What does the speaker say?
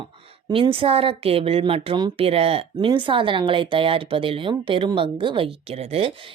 மின்சார கேபிள் மற்றும் பிற மின்சாதனங்களை தயாரிப்பதிலும் பெரும்பங்கு வகிக்கிறது.